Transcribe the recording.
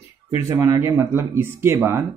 फिर से 1 आ गया, मतलब इसके बाद।